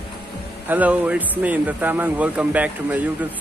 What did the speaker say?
Hello, it's me, Indra Tamang. Welcome back to my YouTube.